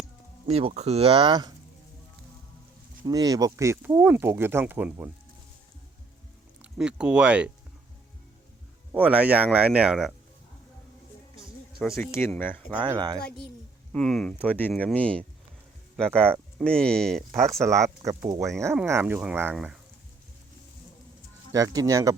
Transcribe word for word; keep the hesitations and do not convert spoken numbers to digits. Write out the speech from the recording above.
มีบักเขือ มีบักพริกพูนปลูกอยู่ทั้งพุ่นพุ่นมีกล้วย โอ้หลายอย่างหลายแนวน่ะโซสิกินไหมหลายหลาย ตัวดิน อืมถั่วดินก็มี แล้วก็มีผักสลัดก็ปลูกไว้งามๆอยู่ข้างล่างนะอยากกินหยังก็